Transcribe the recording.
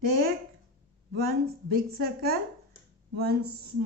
Take one big circle, one small.